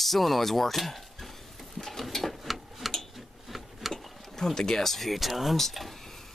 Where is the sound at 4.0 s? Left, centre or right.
Centre.